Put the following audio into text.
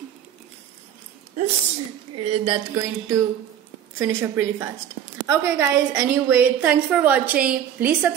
That's going to finish up really fast. Okay guys, anyway, thanks for watching. Please subscribe.